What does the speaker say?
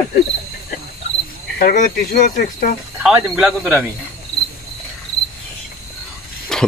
তার কাছে টিস্যু আছে এক্সট্রা। খাওয়াই দিম গুলা কিন্তু আমি।